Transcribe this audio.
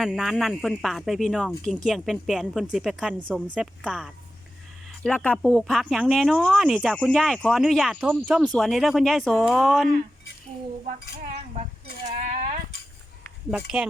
นั่นนั่นเพิ่นปาดไปพี่น้องเกลี้ยงๆเป็นแปนเพิ่นสิไปคั่นสมแซ่บกาด แล้วก็ปลูกผักหยังแน่นอนนี่จ้ะคุณยายขออนุญาตชมสวนนี่เด้อคุณยายสน ปลูกบักแข้งบักเขือ บักแข้ง